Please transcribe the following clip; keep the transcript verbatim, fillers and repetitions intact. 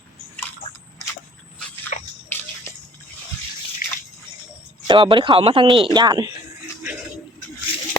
แต่ว่าบ่ได้เข้ามาทางนี้ย่าน